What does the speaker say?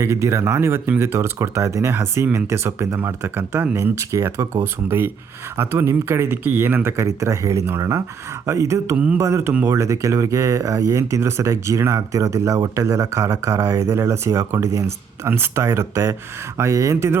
ಹೇಗಿದ್ದೀರಾ? ನಾನಿವತ್ತು ನಿಮಗೆ ತೋರಿಸ್ಕೊಡ್ತಾ ಇದ್ದೀನಿ ಹಸಿ ಮೆಂತ್ಯ ಸೊಪ್ಪಿಂದ ಮಾಡ್ತಕ್ಕಂಥ ನೆಂಚಿಕೆ ಅಥವಾ ಕೋಸುಂಬರಿ, ಅಥವಾ ನಿಮ್ಮ ಕಡೆ ಇದಕ್ಕೆ ಏನಂತ ಕರೀತೀರಾ ಹೇಳಿ ನೋಡೋಣ. ಇದು ತುಂಬ ಅಂದರೆ ತುಂಬ ಒಳ್ಳೆಯದು. ಕೆಲವರಿಗೆ ಏನು ತಿಂದರೂ ಸರಿಯಾಗಿ ಜೀರ್ಣ ಆಗ್ತಿರೋದಿಲ್ಲ, ಹೊಟ್ಟೆಲೆಲ್ಲ ಖಾರ ಖಾರ, ಎದೆಲೆಲ್ಲ ಸಿಗಾಕೊಂಡಿದೆ ಅನಿಸ್ತಾ ಇರುತ್ತೆ. ಏನು ತಿಂದರೂ.